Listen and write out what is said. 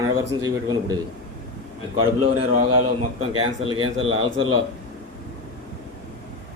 100% చూపెట్టుకుని ఇప్పుడు ఇది కడుపులో ఉన్న రోగాలు మొత్తం క్యాన్సర్లు, అల్సర్లు.